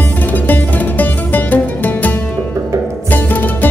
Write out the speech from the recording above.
(no speech)